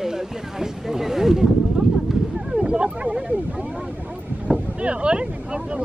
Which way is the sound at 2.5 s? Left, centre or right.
Right.